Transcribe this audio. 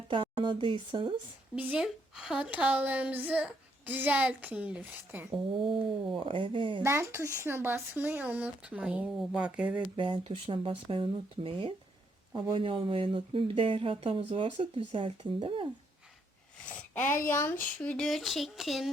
Anladıysanız. Bizim hatalarımızı düzeltin lütfen. Oo, evet. Ben tuşuna basmayı unutmayın. Oo, bak evet, beğen tuşuna basmayı unutmayın. Abone olmayı unutmayın. Bir de eğer hatamız varsa düzeltin, değil mi? Eğer yanlış video çektiğim